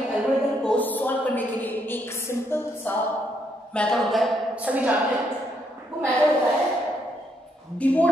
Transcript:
Algorithm को solve करने के लिए एक सिंपल सा मेथड होता है, सभी जानते हैं। वो मेथड होता है।